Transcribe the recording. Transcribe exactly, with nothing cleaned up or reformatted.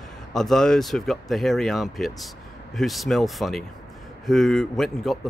Are those who've got the hairy armpits, who smell funny, who went and got